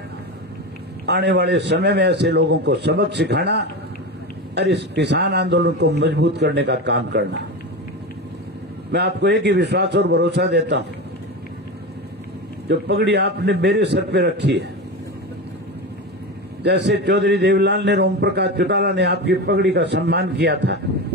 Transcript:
आने वाले समय में ऐसे लोगों को सबक सिखाना और इस किसान आंदोलन को मजबूत करने का काम करना। मैं आपको एक ही विश्वास और भरोसा देता हूं, जो पगड़ी आपने मेरे सर पे रखी है, जैसे चौधरी देवीलाल ने ओम प्रकाश चौटाला ने आपकी पगड़ी का सम्मान किया था।